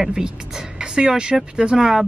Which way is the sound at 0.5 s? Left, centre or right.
Right.